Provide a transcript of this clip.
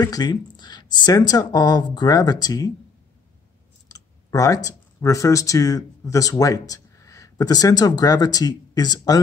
Quickly, center of gravity, right, refers to this weight, but the center of gravity is